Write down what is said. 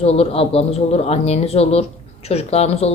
Olur, ablanız olur, anneniz olur, çocuklarınız olur.